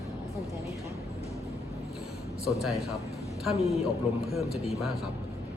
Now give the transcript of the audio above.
สนใจไหมคะ สนใจครับ ถ้ามีอบรมเพิ่มจะดีมากครับ